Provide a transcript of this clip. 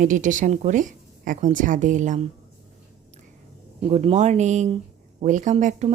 Meditation করে এখন ছাদে এলাম। Good morning, welcome back to.